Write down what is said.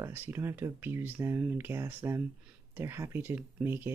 You don't have to abuse them and gas them. They're happy to make it.